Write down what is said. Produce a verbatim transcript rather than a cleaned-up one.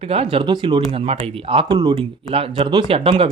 గా జర్దోసి లోడింగ్ అన్నమాట. ఇది ఆకులు లోడింగ్. ఇలా జర్దోసి అడ్డంగా.